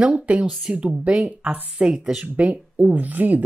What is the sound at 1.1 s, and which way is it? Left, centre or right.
Speech, right.